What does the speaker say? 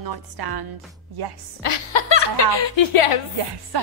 Nightstand. Yes. I have. Yes. Yes.